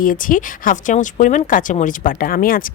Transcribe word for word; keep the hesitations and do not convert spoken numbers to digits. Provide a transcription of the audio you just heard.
দিয়েছি হাফ চামচ পরিমাণ কাঁচামরিচ বাটা। আমি আজকে।